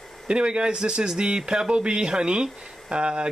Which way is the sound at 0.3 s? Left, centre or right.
Right.